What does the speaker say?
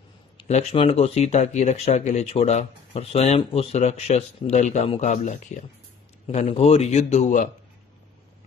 लक्ष्मण को सीता की रक्षा के लिए छोड़ा और स्वयं उस राक्षस दल का मुकाबला किया। घनघोर युद्ध हुआ।